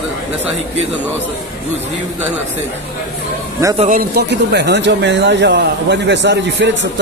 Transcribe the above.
Nessa riqueza nossa dos rios e das nascentes. Neto, agora um toque do berrante em homenagem ao aniversário de Feira de Santana.